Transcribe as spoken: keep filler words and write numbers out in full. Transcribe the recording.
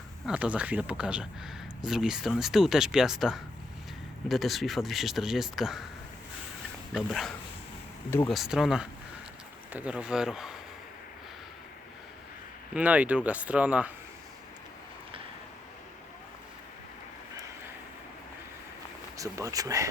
A to za chwilę pokażę. Z drugiej strony, z tyłu też piasta D T Swifta dwieście czterdzieści. Dobra, druga strona tego roweru. No i druga strona. Zobaczmy.